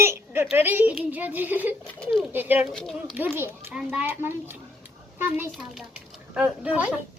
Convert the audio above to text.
Birinci ödül. Dur bir. Ben daha yapmadım ki. Tamam, neyse, aldım. Dur. Koy.